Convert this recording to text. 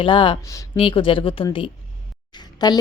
నీకు జరుగుతుంది. తల్లి.